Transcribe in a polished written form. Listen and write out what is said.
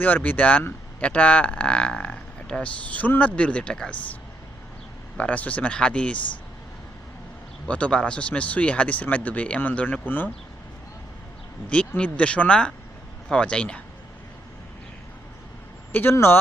দেওয়ার বিধান এটা এটা সুন্নাত বিরোধী একটা কাজ, বা রাসূল হাদিস অথবা রাসূল সুই হাদিসের মাধ্যমে এমন ধরনের কোনো দিক নির্দেশনা পাওয়া যায় না। এই জন্য।